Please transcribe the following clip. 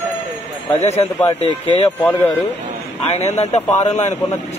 Praja Shanti party KA Paul గారు. ఆయన ఏంటంటే ఫారెన్ లో ఆయనకున్న